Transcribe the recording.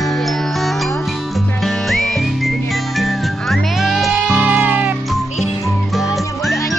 Ya. Amin. Doanya.